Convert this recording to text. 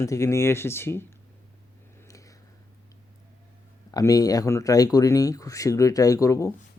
থেকে নিয়ে এসেছি। আমি এখনও ট্রাই করিনি, খুব শীঘ্রই ট্রাই করব।